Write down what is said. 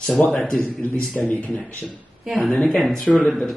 So what that did, at least gave me a connection. Yeah. And then again, through a little bit of